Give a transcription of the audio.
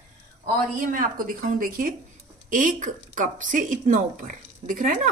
और ये मैं आपको दिखाऊं, देखिए 1 कप से इतना ऊपर दिख रहा है ना।